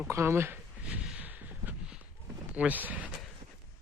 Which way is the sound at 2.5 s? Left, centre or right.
Centre.